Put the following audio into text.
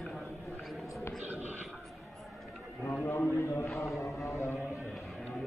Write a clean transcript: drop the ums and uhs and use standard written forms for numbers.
Ram Ram ji.